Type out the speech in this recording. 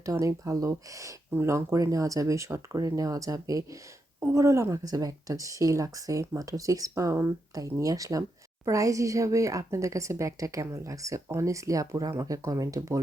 অনেক ভালো এবং লং করে নেওয়া যাবে, শর্ট করে নেওয়া যাবে। ওভারঅল আমার কাছে ব্যাগটা সেই লাগছে, মাত্র 6 পাউন্ড, তাই নিয়ে আসলাম। প্রাইস হিসাবে আপনাদের কাছে ব্যাগটা কেমন লাগছে অনেস্টলি আপুরা আমাকে কমেন্টে বলবেন।